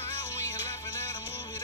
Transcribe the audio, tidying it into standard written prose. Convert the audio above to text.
When you're laughing at a movie.